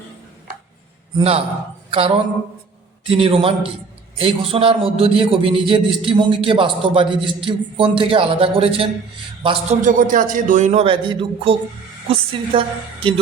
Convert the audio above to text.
না, কারণ তিনি রোমান্টিক। এই ঘোষণার মধ্য দিয়ে কবি নিজের দৃষ্টিভঙ্গিকে বাস্তববাদী দৃষ্টিকোণ থেকে আলাদা করেছেন। বাস্তব জগতে আছে দৈন্য, ব্যাধি, দুঃখ, কুৎসিততা, কিন্তু।